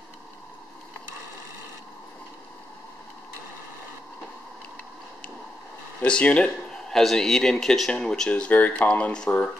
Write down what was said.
This unit has an eat-in kitchen, which is very common for